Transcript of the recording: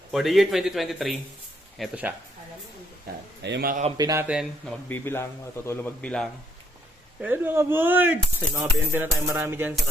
For the year 2023, eto siya. Yan. Ayun yung mga kakampi natin na magbibilang, matutulong magbilang. Ayan mga boards! May mga 20 na tayo marami dyan sa